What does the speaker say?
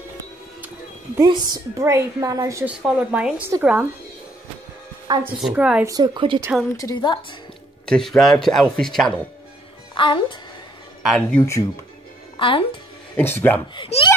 This brave man has just followed my Instagram and subscribed, so could you tell him to do that? Subscribe to Alfie's channel. And? And YouTube. And? Instagram.